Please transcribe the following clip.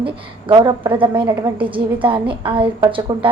గౌరవప్రదమైనటువంటి జీవితాన్ని ఏర్పరచుకుంటారు.